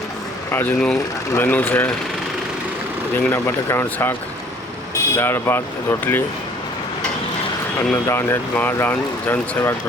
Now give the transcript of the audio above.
આજનું મેનુ છે રીંગણા બટાકાનું શાક, દાળ ભાત, રોટલી. અન્નદાન એ મહાદાન, જનસેવા.